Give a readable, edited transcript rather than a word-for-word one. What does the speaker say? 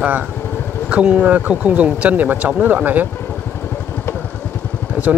Không dùng chân để mà chống nữa đoạn này ấy. Đấy, chỗ.